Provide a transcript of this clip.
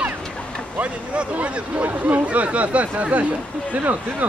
Ваня, не надо, Ваня, стой, стой. Стой, стой, останься, останься. Семен, Семен.